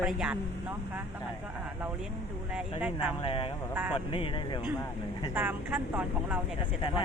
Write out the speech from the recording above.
ประหยัดเนาะคะแล้วมันก็เราเลี้ยงดูแลเอง แล้วที่ ได้ตาม นางแลก็บอกว่าปลดหนี้ได้เร็วมากเลย ตามขั้นตอนของเราเนี่ยเกษตรกร